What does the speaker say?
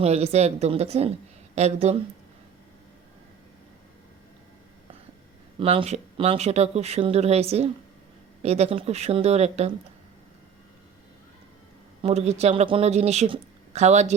হয়ে গেছে একদম, দেখছেন একদম মাংসটা খুব সুন্দর হয়েছে। এই দেখেন খুব সুন্দর একটা মুরগির চামড়া, কোনো জিনিসই খাওয়ার।